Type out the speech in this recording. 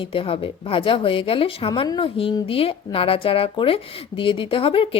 নিতে হবে। ভাজা হয়ে গেলে সামান্য হিং দিয়ে নাড়াচাড়া করে দিয়ে দিতে হবে।